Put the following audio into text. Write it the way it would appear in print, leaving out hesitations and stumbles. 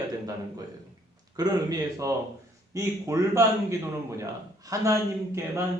된다는 거예요. 그런 의미에서 이 골방 기도는 뭐냐? 하나님께만.